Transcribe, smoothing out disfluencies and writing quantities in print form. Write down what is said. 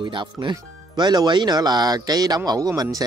Độc nữa. Với lưu ý nữa là cái đống ủ của mình sẽ